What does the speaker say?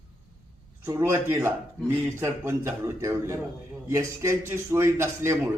सुरुवातीला मी सरपंच झालो त्यावेळेला एसट्यांची सोय नसल्यामुळे.